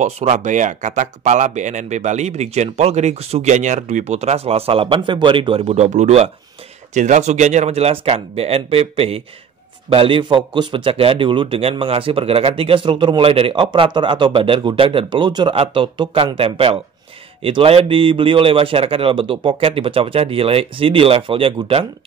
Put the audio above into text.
Surabaya, kata Kepala BNNP Bali Brigjen Pol Gede Sugianyar Dwi Putra Selasa 8 Februari 2022. Jenderal Sugianyar menjelaskan, BNPB Bali fokus pencegahan di hulu dengan mengawasi pergerakan tiga struktur mulai dari operator atau bandar gudang dan peluncur atau tukang tempel. Itulah yang dibeli oleh masyarakat dalam bentuk poket dipecah-pecah di levelnya gudang,